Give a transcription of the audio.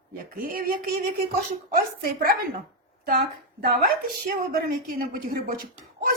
Який кошик? Ось цей, правильно? Так, давайте ще виберемо який-небудь грибочок. Ось.